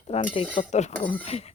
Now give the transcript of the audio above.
কত রকম।